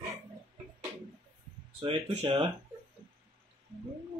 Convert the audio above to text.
So, ito siya.